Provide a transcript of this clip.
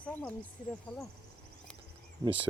Ama misire falan. Misir.